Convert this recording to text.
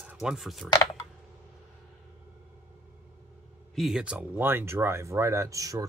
1 for 3. He hits a line drive right at short.